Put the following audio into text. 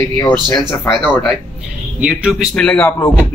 है और सेल से फ़ायदा उठाए। ये 2 पीस मिलेगा आप लोगों को।